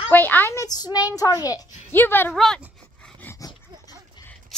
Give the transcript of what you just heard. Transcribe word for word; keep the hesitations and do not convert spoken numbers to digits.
Wait, I'm its main target. You better run.